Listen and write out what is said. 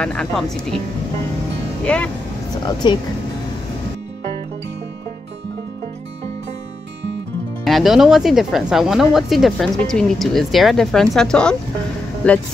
And Palmcity. Yeah, so I'll take. And I don't know what's the difference. I wonder what's the difference between the two. Is there a difference at all? Let's